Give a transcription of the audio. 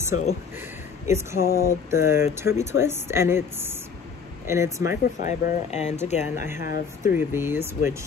So it's called the Turbie Twist, and it's microfiber. And again, I have 3 of these, which